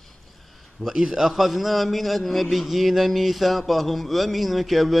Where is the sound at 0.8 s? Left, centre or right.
Centre.